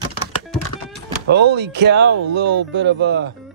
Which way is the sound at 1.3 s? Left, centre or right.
Right.